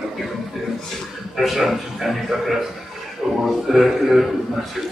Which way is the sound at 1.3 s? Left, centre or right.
Centre.